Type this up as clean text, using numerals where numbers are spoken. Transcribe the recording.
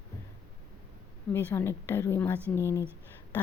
বেশ অনেকটাই রুই মাছ নিয়ে নিয়েছি।